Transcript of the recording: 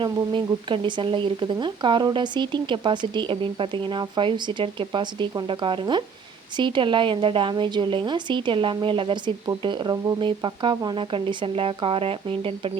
ரொம்பவுமே குட் கண்டிஷனில் இருக்குதுங்க. காரோட சீட்டிங் கெப்பாசிட்டி அப்படின்னு பார்த்தீங்கன்னா 5 சீட்டர் கெப்பாசிட்டி கொண்ட காருங்க. சீட்டெல்லாம் எந்த டேமேஜும் இல்லைங்க. சீட் எல்லாமே லெதர் சீட் போட்டு ரொம்பவுமே பக்காவான கண்டிஷனில் காரை மெயின்டைன் பண்ணி.